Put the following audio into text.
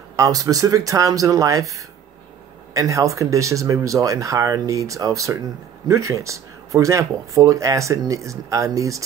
Specific times in life and health conditions may result in higher needs of certain nutrients. For example, folic acid needs.